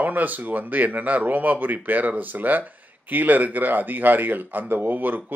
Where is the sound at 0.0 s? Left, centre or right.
Right.